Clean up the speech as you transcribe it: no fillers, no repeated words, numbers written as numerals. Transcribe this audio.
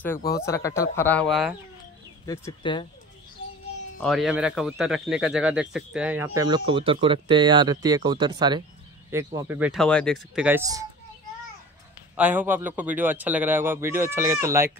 बहुत सारा कटहल फरा हुआ है, देख सकते हैं। और यह मेरा कबूतर रखने का जगह देख सकते हैं, यहाँ पे हम लोग कबूतर को रखते हैं, यहाँ रहती है कबूतर सारे। एक वहाँ पे बैठा हुआ है, देख सकते हैं guys. I hope आप लोग को वीडियो अच्छा लग रहा होगा। वीडियो अच्छा लगे तो लाइक।